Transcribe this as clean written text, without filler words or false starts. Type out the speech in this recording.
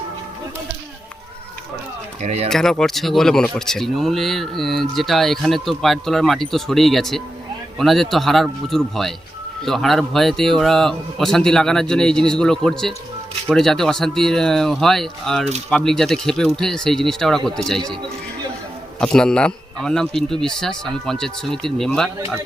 কেন করছে বলে মনে করছে? তৃণমূলের যেটা এখানে তো পায়ের তলার মাটি তো সরেই গেছে, ওনাদের তো হারার প্রচুর ভয়। তো হারার ভয়েতে ওরা অশান্তি লাগানোর জন্য এই জিনিসগুলো করছে, করে যাতে অশান্তি হয় আর পাবলিক যাতে খেপে উঠে, সেই জিনিসটা ওরা করতে চাইছে। আপনার নাম? আমার নাম পিন্টু বিশ্বাস, আমি পঞ্চায়েত সমিতির মেম্বার আর।